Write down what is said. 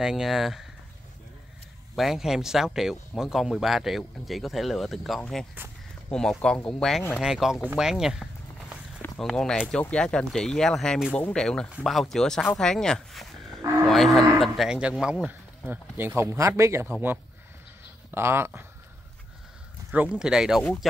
Đang bán 26 triệu, mỗi con 13 triệu, anh chị có thể lựa từng con ha. Mua một con cũng bán mà hai con cũng bán nha. Còn con này chốt giá cho anh chị giá là 24 triệu nè, bao chữa 6 tháng nha. Ngoại hình tình trạng chân móng nè, dàn thùng hết biết dàn thùng không? Đó. Rúng thì đầy đủ.